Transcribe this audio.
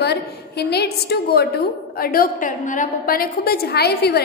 He needs to go to a doctor. મારા પપ્પાને ખૂબ જ હાઈ ફીવર.